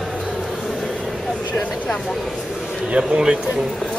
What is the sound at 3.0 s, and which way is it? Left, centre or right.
Speech, centre.